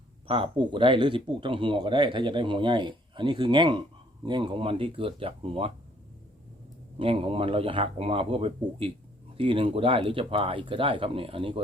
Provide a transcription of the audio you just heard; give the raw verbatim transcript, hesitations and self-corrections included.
ผ้าปลูกก็ได้หรือที่ปลูกทั้งหัวก็ได้ ถ้าจะได้หัวใหญ่อันนี้คือแง่งแง่งของมันที่เกิดจากหัว แง่งของมันเราจะหักออกมาเพื่อไปปลูกอีกที่หนึ่งก็ได้ หรือจะผ่าอีกก็ได้ครับเนี่ยอันนี้ก็